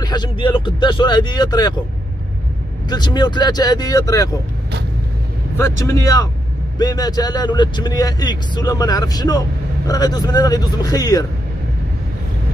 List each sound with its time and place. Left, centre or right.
0.0 s speech: centre
2.9 s speech: centre
5.6 s speech: centre